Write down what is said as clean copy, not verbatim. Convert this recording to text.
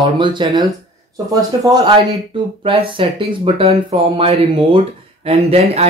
Normal channels. So first of all, I need to press settings button from my remote, and then I